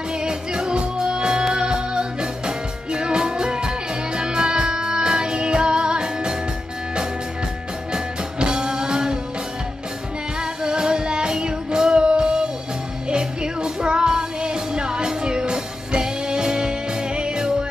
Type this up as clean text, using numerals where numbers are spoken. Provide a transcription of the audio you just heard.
To hold you in my arms. I will never let you go if you promise not to fade away.